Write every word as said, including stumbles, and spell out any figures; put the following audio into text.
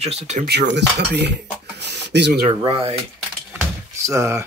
Just the temperature on this puppy. These ones are rye. It's, uh,